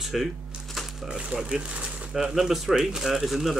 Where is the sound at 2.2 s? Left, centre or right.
Centre.